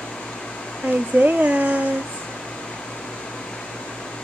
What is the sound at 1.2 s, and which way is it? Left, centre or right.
Speech, right.